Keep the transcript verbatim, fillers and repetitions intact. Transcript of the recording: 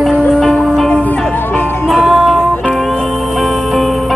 Know me.